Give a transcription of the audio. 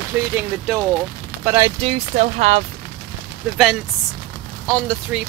Including the door, but I do still have the vents on the three.